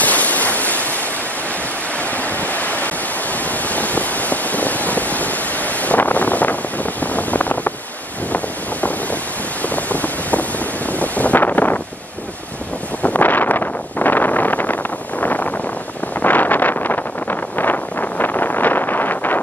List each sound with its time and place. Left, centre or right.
0.0 s waves: left
2.0 s waves: left
3.4 s a sound: left
9.6 s a sound: left
10.9 s wind noise: left
13.0 s vehicle: left